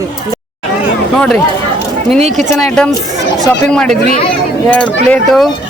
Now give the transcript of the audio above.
ನೋಡ್ರಿ, mini kitchen items shopping ಮಾಡಿದ್ವಿ. ಎರಡು ಪ್ಲೇಟು.